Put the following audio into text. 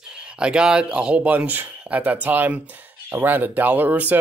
I got a whole bunch at that time, around $1 or so.